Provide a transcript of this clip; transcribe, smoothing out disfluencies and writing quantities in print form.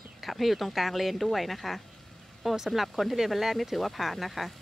ขับให้อยู่ตรงกลางเลนด้วยนะคะ โอ้สำหรับคนที่เรียนวันแรกนี่ถือว่าผ่านนะคะ